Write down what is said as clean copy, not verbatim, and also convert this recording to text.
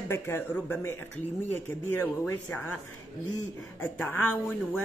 شبكة ربما إقليمية كبيرة وواسعة للتعاون.